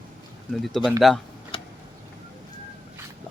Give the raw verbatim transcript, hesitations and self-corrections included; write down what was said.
Ano dito banda?